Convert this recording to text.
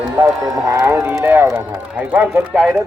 เต็มเล่าเต็มหางดีแล้วนะครับ ให้ความสนใจเด้อ